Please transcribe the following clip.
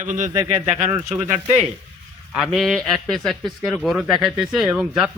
বন্ধুদেরকে দেখানোর সুবিধার্থে আমি এক পিস এক পিস করে গরু দেখাইতেছি এবং জাত।